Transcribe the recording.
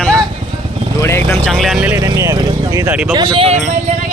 जोड्या एकदम चांगले आणलेले आहे त्यांनी यावेळी. विक्रीसाठी बघू शकता तुम्ही.